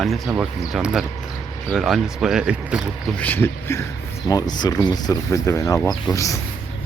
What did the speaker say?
Annesine bakın canlarım. Şöyle annesi bayağı etli butlu bir şey. Ama ısırır mısırır bir de beni, Allah korusun.